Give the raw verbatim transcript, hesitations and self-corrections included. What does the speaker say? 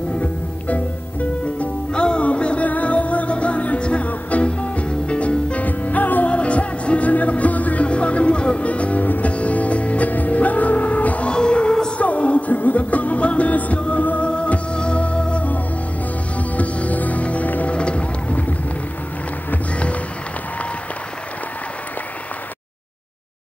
Oh, baby, I owe everybody in town. I owe all the tax men in every country in the fucking world. I owe my soul to the company store.